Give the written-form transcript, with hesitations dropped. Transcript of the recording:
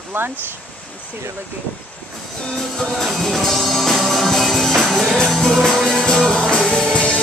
Lunch and see the lagoon.